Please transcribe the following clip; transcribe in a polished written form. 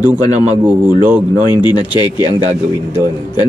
Doon ka na maghuhulog, no? Hindi na cheque ang gagawin doon.